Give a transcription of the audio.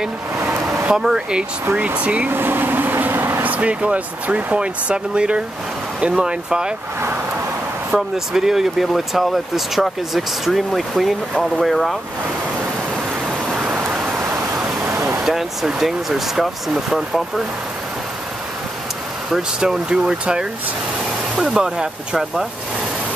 Hummer H3T. This vehicle has a 3.7 liter inline 5. From this video you'll be able to tell that this truck is extremely clean all the way around. No dents or dings or scuffs in the front bumper. Bridgestone Dueler tires with about half the tread left.